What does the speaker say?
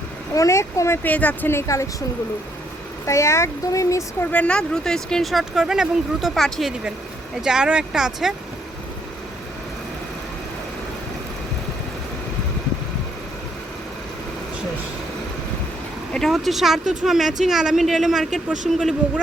অনেক কমে পেয়ে যাচ্ছেন এই কালেকশনগুলো, তাই একদমই মিস করবেন না। দ্রুত স্ক্রিনশট করবেন এবং দ্রুত পাঠিয়ে দিবেন। এই যে আরও একটা আছে। শেষ। এটা হচ্ছে সার্থ ছোঁয়া ম্যাচিং, আলামিন রেলওয়ে মার্কেট, পশ্চিমগলি, বগুড়া।